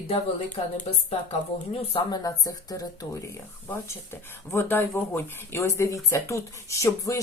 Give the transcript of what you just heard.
Йде велика небезпека вогню саме на цих територіях. Бачите? Вода й вогонь. І ось дивіться, тут, щоб ви.